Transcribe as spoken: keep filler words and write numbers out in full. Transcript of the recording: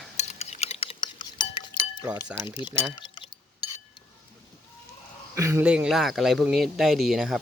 ปลอดสารพิษนะ เร่งรากอะไรพวกนี้ได้ดีนะครับ